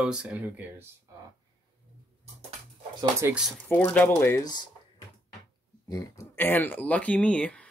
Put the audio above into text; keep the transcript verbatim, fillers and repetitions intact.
And who cares? Uh, so it takes four double A's. And lucky me,